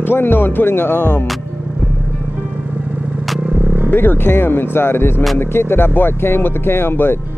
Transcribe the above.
Planning on putting a bigger cam inside of this, man. The kit that I bought came with the cam, but